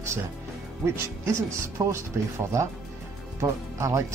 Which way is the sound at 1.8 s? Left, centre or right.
Right.